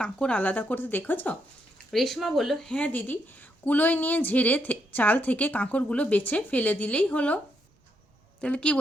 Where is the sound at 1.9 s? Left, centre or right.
Centre.